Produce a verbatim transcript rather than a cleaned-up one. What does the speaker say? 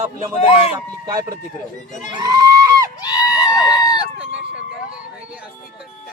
आपल्यामध्ये नाहीत, आपली काय प्रतिक्रिया आहे? सुरुवातीलाच त्यांना श्रद्धांजली वाहिली असती तर.